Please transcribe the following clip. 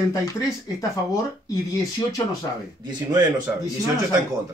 33 está a favor y 18 no sabe. 19 no sabe, 18 está en contra.